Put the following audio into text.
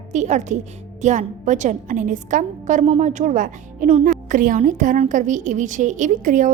અર્થે ધ્યાન, ભજન અને નિષ્કામ કર્મમાં જોડવા એનું નામ ક્રિયાઓને ધારણ કરવી એવી છે. એવી ક્રિયાઓ.